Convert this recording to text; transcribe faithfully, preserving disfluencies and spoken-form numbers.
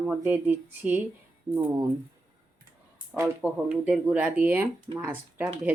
মধ্যে দিচ্ছি নুন, অল্প হলুদের গুঁড়া দিয়ে মাছটা ভেজে।